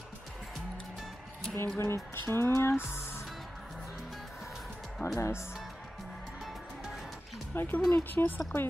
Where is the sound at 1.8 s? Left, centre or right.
Left.